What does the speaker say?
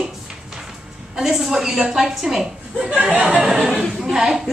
And this is what you look like to me. Okay?